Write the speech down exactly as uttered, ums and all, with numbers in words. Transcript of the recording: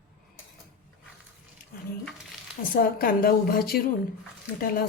आणि असा कांदा उभा चिरून मी त्याला.